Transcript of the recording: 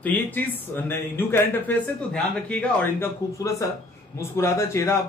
तो ये चीज new current affairs है, तो ध्यान रखिएगा। और इनका खूबसूरत सा मुस्कुराता चेहरा।